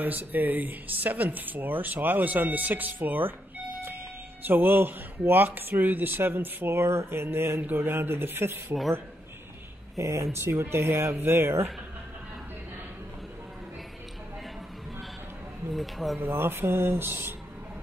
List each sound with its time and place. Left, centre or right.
0.0 s speech: right
9.9 s speech: right
15.7 s speech: centre
16.2 s speech: right